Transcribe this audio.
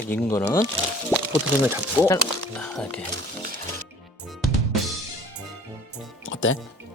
익은 거는 포트손을 잡고 이렇게. 어때?